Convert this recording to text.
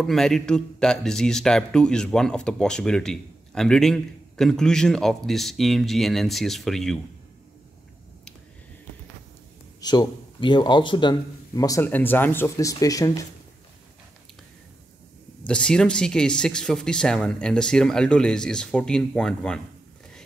Marie-Tooth disease type 2 is one of the possibility. I'm reading conclusion of this EMG and NCS for you. So we have also done muscle enzymes of this patient. The serum CK is 657 and the serum aldolase is 14.1.